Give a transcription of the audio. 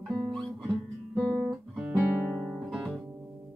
(no speech)